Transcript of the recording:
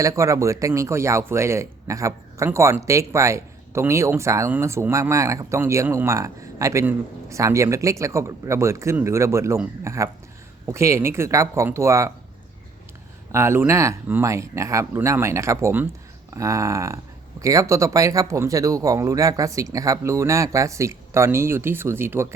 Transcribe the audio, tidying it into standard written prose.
แล้วก็ระเบิดแท่งนี้ก็ยาวเฟื้อยเลยนะครับครั้งก่อน take ไป ตรงนี้องศาตรงนี้มันสูงมากๆนะครับ ต้องเยื้องลงมาให้เป็นสามเหลี่ยมเล็ก ๆ แล้วก็ระเบิดขึ้นหรือระเบิดลงนะครับ โอเค นี่คือกราฟของตัว ลูน่าใหม่นะครับลูน่าใหม่นะครับผม โอเคครับตัวต่อไปครับผมจะดูของ Luna Classic นะครับ Luna Classic ตอนนี้อยู่ที่04ตัว